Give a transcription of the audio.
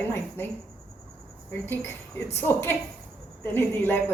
माहीत नाही, पण ठीक, it's okay, त्यांनी दिलाय.